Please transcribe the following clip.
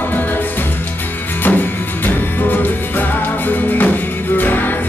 45, but we keep rising.